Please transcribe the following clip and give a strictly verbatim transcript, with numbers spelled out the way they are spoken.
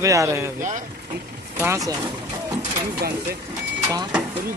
आ रहे हैं अभी? कहाँ से? रूपबांध से। कहाँ?